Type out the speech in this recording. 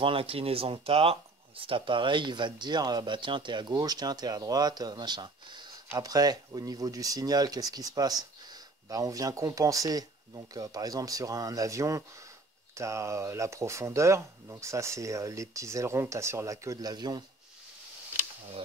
L'inclinaison que tu as, cet appareil, il va te dire, bah tiens, t'es à gauche, tiens, t'es à droite, machin. Après, au niveau du signal, qu'est-ce qui se passe? Bah, on vient compenser. Donc, par exemple, sur un avion, tu as la profondeur. Donc ça, c'est les petits ailerons que tu as sur la queue de l'avion.